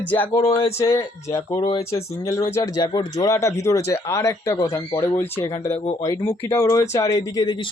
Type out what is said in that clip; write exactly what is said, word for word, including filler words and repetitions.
Jacko রয়েছে, Jacko রয়েছে, single রয়েছে, আর জ্যাকোর জোড়াটা ভিতর রয়েছে। আর একটা কথা আমি পরে বলছি, এখানটা দেখো হোয়াইট মুখিটাও রয়েছে। আর এদিকে দেখি।